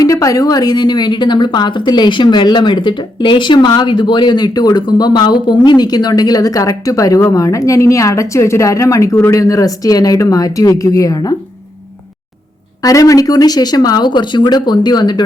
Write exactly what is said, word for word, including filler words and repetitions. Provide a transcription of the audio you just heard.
ഇതിന്റെ പരുവം അറിയുന്നതിന് വേണ്ടിയിട്ട് നമ്മൾ പാത്രത്തിൽ ലേശം വെള്ളം എടുത്തിട്ട് ലേശം മാവ് ഇതുപോലെ ഒന്ന് ഇട്ട് കൊടുക്കുമ്പോൾ മാവ് പൊങ്ങി നിൽക്കുന്നുണ്ടെങ്കിൽ അത് കറക്റ്റ് പരുവമാണ്. ഞാൻ ഇനി അടച്ചു വെച്ചൊരു അരമണിക്കൂറൂടെ ഒന്ന് റെസ്റ്റ് ചെയ്യാനായിട്ട് മാറ്റി വെക്കുകയാണ്. അരമണിക്കൂറിന് ശേഷം മാവ് കുറച്ചും കൂടെ പൊന്തി വന്നിട്ടുണ്ട്.